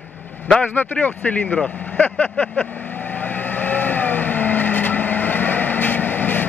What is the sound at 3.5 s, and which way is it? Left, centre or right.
Vehicle, left.